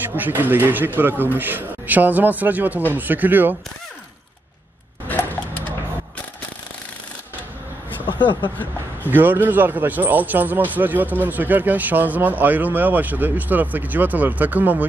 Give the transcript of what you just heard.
Bu şekilde gevşek bırakılmış. Şanzıman sıra civatalarımız sökülüyor. Gördünüz arkadaşlar, alt şanzıman sıra civatalarını sökerken şanzıman ayrılmaya başladı. Üst taraftaki civataları takılmamış.